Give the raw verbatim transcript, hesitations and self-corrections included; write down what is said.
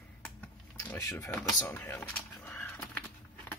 I should have had this on hand.